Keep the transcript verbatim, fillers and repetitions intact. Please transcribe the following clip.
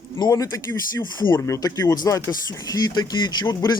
Ну, вони такі всі в формі, такі от, знаєте, сухі такі, чи от.